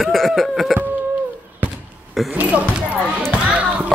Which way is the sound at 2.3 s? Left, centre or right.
Right.